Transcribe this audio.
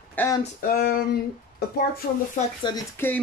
And apart from the fact that it came